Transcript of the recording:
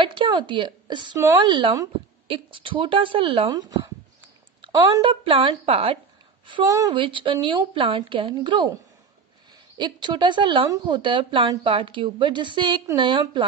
बड क्या होती है? स्मॉल लंप, एक छोटा सा lump on the plant part from which a new plant can grow. एक छोटा सा लंप होता है प्लांट पार्ट के ऊपर जिससे एक नया